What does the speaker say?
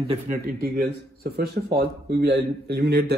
Definite integrals. So first of all, we will eliminate the